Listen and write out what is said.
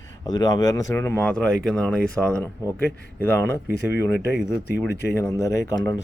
അതൊരു അവയർനെസ്സിന് വേണ്ടി മാത്രം അയക്കുന്നതാണ് ഈ സാധനം. ഓക്കെ, ഇതാണ് PCB unit. ഇത് തീ പിടിച്ച് കഴിഞ്ഞാൽ അന്നേരം കണ്ടൻസ്.